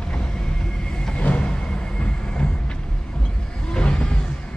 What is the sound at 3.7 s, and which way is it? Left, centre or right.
Vehicle, left.